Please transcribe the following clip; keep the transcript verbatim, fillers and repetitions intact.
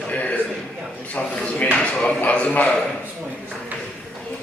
Uh, something doesn't mean, so I'm, as a matter.